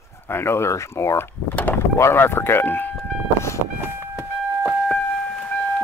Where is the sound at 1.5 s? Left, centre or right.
Left.